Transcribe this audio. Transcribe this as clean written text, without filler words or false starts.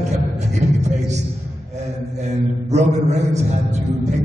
Kept babyface, and Roman Reigns had to take.